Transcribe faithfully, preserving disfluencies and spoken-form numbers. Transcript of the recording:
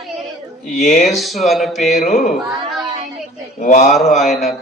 యేసు అను పేరు వారు ఆయనకు.